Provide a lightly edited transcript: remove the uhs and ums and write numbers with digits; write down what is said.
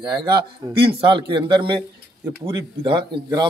जाएगा। 3 साल के अंदर में ये पूरी ग्राम।